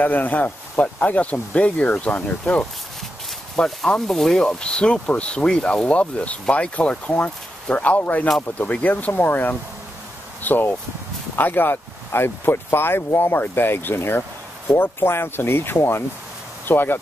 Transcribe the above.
And a half. But I got some big ears on here too. But unbelievable, super sweet. I love this bicolor corn. They're out right now, but they'll be getting some more in. So I put 5 Walmart bags in here, 4 plants in each one. So I got